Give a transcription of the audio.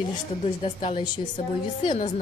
Что дочь достала еще и с собой весы, она знала.